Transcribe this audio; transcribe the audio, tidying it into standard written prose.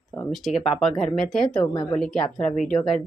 तो मिष्टी के पापा घर में थे तो मैं बोली कि आप थोड़ा वीडियो कर।